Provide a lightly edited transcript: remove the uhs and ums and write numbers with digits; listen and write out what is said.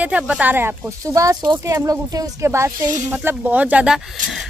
थे, अब बता रहे हैं आपको। सुबह सो के हम लोग उठे, उसके बाद से ही मतलब बहुत ज़्यादा।